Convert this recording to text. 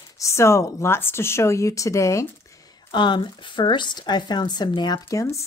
So lots to show you today. First, I found some napkins.